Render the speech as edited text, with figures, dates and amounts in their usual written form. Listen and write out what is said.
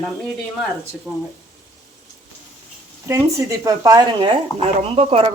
மீடியமாக அரைச்சிக்கோங்க. ஃப்ரெண்ட்ஸ், இது இப்போ பாருங்கள், நான் ரொம்ப குறை.